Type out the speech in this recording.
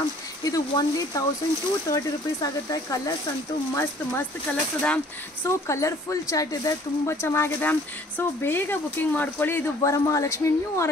ಇದು only 1230 rupees ಆಗುತ್ತೆ. Colours ಅಂತೂ ಮಸ್ತ್ ಮಸ್ತ್ ಕಲರ್ಸ್ ಇದೆ. So colourful chart ಇದೆ, ತುಂಬ ಚೆನ್ನಾಗಿದೆ. ಸೊ ಬೇಗ ಬುಕ್ಕಿಂಗ್ ಮಾಡ್ಕೊಳ್ಳಿ. ಇದು ವರಮಹಾಲಕ್ಷ್ಮಿ ನ್ಯೂ.